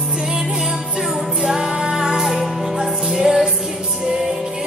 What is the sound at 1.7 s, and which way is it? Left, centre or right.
Music, centre.